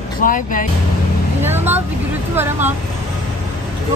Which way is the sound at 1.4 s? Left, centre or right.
Centre.